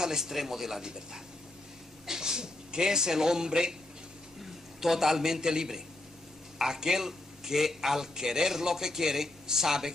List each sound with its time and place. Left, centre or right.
0.0 s a man's voice: centre
2.0 s a man's voice: centre